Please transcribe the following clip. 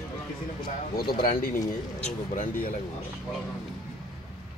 वो तो ब्रांड ही नहीं है, वो तो ब्रांड ही अलग होगा।